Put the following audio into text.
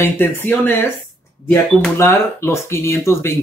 La intención es de acumular los 520.